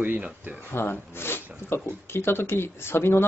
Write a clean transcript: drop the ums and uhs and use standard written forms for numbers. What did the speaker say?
ごいいいなって思いました。なんかこう聞いた時サビの。